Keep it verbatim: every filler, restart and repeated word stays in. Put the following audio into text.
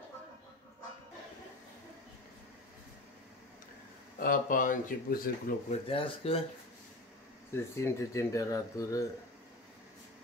Apa a început să clocotească, se simte temperatură.